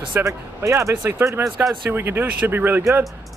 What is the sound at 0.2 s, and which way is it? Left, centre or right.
Speech, right.